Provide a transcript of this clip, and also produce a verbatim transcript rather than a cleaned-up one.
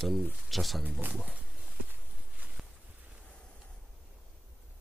Czasami mogło.